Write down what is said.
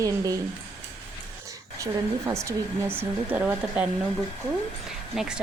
చూడండి, ఫస్ట్ విఘ్నేశ్వరుడు, తర్వాత pen, book, next.